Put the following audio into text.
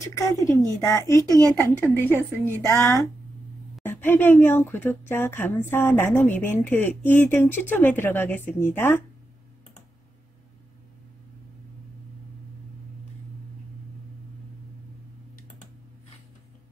축하드립니다. 1등에 당첨되셨습니다. 800명 구독자 감사 나눔 이벤트 2등 추첨에 들어가겠습니다.